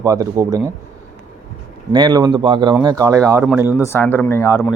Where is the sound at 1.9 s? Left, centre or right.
Centre.